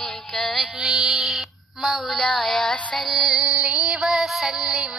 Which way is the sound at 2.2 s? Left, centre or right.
Left.